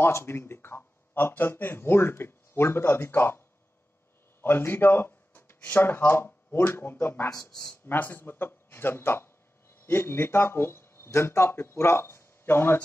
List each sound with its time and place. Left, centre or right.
0.0 s speech: left
4.4 s a sound: left
5.6 s speech: left